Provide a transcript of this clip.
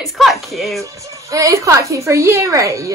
It's quite cute. It is quite cute for a year 8.